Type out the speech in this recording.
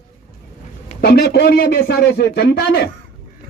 તમને કોણ અહીંયા બેસાડે છે? જનતાને?